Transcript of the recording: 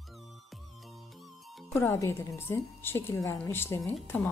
Kurabiyelerimizin şekil verme işlemi tamam.